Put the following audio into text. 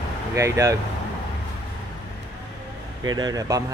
Raider. Raider là 32.